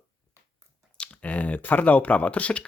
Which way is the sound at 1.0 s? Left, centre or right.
Left.